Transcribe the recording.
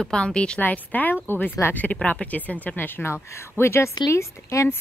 Palm Beach Lifestyle with Luxury Properties International. We just list and